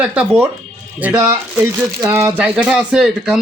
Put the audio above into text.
একটা বোর্ড, এটা এই যে জায়গাটা আছে এখান।